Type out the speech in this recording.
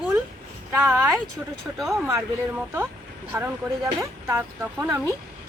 প্রায় ছোট ছোট মার্বেলের মতো ধারণ করে যাবে। তখন আমি